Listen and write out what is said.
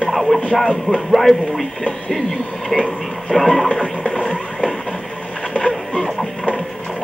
Our childhood rivalry continues, Casey Jones.